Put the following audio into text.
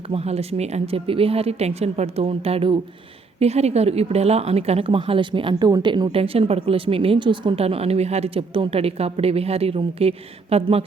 మహాలక్ష్మి అని చెప్పి విహారీ టెన్షన్ పడుతూ ఉంటాడు. విహారీ గారు ఇప్పుడు ఎలా అని కనక మహాలక్ష్మి అంటూ ఉంటే, నువ్వు టెన్షన్ పడకు లక్ష్మి, నేను చూసుకుంటాను అని విహారీ చెప్తూ ఉంటాడు. ఇక అప్పుడే విహారీ రూమ్కి పద్మ.